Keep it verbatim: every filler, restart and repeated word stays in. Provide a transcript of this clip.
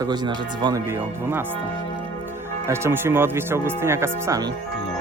Godzina, że dzwony biją, dwunasta. A jeszcze musimy odwieźć Augustyniaka z psami. No.